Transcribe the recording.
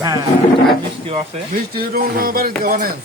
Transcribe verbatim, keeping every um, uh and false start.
হ্যাঁ, মিষ্টিও আছে। মিষ্টি বাড়িতে বানায়।